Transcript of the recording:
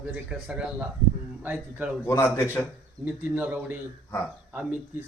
वगैरे सगळ्यांना माहिती कळवली. कोण अध्यक्ष? नितीन नरवडे. अमित.